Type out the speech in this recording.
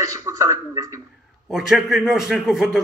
Sledeći put sa lepim vestima. Očekujem još neku fotografiju.